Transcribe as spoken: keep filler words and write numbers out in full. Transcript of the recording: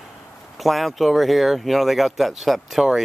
Plants over here, you know, they got that septoria.